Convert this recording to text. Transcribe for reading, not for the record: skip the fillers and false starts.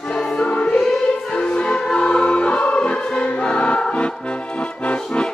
Przez ulicę szeroką jak rzeka.